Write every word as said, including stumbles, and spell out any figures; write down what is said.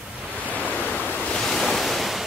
(no speech)